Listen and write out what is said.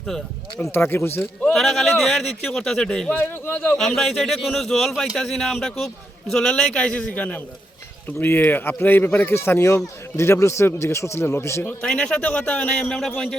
তারা কি কইছে? তারা খালি দেয়ার দিচ্ছি করতেছে ডেইলি। আমরা এই সাইডে কোনো জল পাইতাছি না, আমরা খুব জলের লাই খাইছি এখানে আমরা। তুমি আপনারা এই ব্যাপারে কি স্থানীয় ডিডব্লিউএস জিজ্ঞেস করছিলেন অফিসে? তাইনার সাথে কথা হয় নাই, আমরা পঞ্চায়েত।